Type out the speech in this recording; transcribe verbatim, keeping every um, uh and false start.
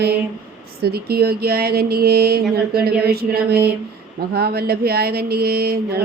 സ്തുതിക്ക് യോഗ്യയായ കന്യകേ, ഞങ്ങൾക്ക് വേണ്ടി അപേക്ഷിക്കണമേ. മഹാവല്ലഭയായ കന്യകേ, ഞങ്ങൾക്ക്.